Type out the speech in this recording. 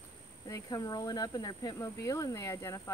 And they come rolling up in their pimpmobile and they identify